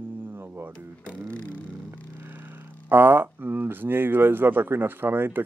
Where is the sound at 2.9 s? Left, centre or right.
Right.